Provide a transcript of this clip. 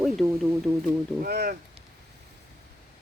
ดูดูดูดูดู